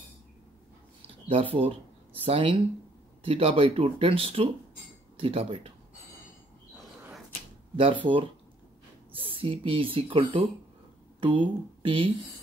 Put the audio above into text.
Therefore, sin theta by 2 tends to theta by 2. Therefore, Cp is equal to 2T.